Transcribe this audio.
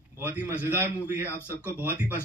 बहुत ही मजेदार मूवी है, आप सबको बहुत ही पसंद।